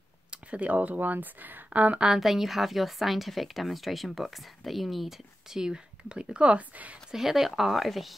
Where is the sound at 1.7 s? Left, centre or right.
Right.